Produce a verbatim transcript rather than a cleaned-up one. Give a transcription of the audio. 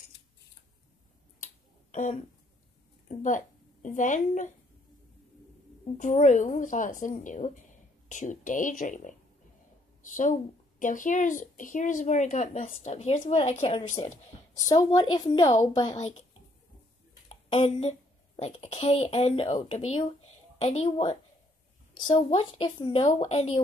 Um, but then grew, thought it said new, to daydreaming. So now here's here's where it got messed up. Here's what I can't understand. So what if no, but like N, like K N O W, anyone. So what if no anyone?